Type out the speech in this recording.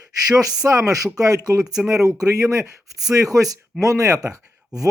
Що ж саме шукають колекціонери України в цих ось монетах?